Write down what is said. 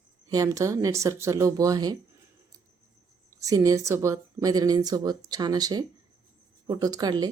हे आमचं नेटसर्फचा लोगो आहे. सिनियर्ससोबत, मैत्रिणींसोबत छान असे फोटोज काढले.